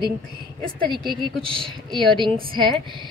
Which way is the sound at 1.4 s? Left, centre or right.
Centre.